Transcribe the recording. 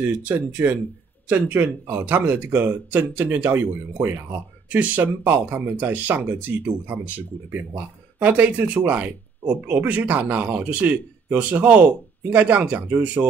证券他们的这个证券交易委员会啦哈，去申报他们在上个季度他们持股的变化。那这一次出来，我必须谈啦哈，就是有时候应该这样讲，就是说。